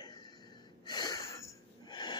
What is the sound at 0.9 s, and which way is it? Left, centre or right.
Wheeze, centre.